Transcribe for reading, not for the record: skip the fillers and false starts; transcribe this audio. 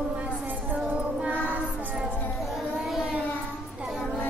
असतो मा सद्गमय.